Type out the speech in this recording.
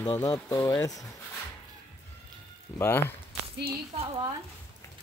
Abandonó todo eso. Va. Sí, cabal.